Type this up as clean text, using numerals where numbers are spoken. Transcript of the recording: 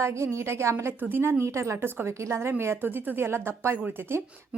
ನೀಟಾಗಿ ಆಮೇಲೆ ತುದಿನ ನೀಟಾಗಿ ಲಟ್ಟಿಸ್ಕೋಬೇಕು, ಇಲ್ಲಾಂದರೆ ತುದಿ ತುದಿ ಎಲ್ಲ ದಪ್ಪಾಗಿ ಉಳಿತೈತಿ.